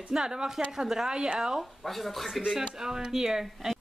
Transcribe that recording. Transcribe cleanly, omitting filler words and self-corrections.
Nou, dan mag jij gaan draaien, El. Waar zit dat gekke ding? Succes, Ellen. Hier.